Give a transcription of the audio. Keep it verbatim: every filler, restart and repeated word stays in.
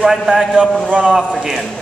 Right back up and run off again.